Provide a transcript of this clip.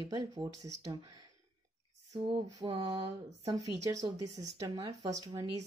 Vote system. So some features of this system are, first one is